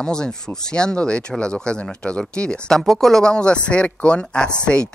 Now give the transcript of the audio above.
Estamos ensuciando de hecho las hojas de nuestras orquídeas. Tampoco lo vamos a hacer con aceite.